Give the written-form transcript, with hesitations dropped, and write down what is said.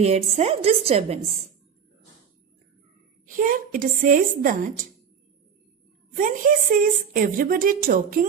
Creates a disturbance. Here it says that when he sees everybody talking